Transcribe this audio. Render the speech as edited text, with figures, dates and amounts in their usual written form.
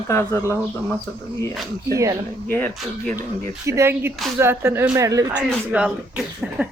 Hazırla orada masada yiyelim. Yiyelim. Herkes giden gitti. Giden gitti zaten, Ömer'le üçümüz kaldık.